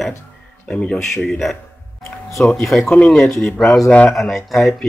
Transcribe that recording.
Let me just show you that. So if I come in here to the browser and I type